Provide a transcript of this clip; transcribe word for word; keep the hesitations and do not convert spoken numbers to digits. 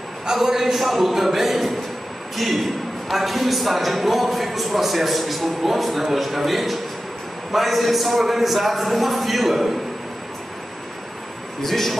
Agora a gente falou também que aqui no estado de pronto ficam os processos que estão prontos, né, logicamente, mas eles são organizados numa fila. Existe